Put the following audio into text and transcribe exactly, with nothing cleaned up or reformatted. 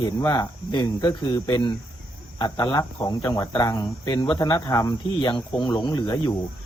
เห็นว่าหนึ่งก็คือเป็น อัตลักษณ์ของจังหวัดตรัง เป็นวัฒนธรรมที่ยังคงหลงเหลืออยู่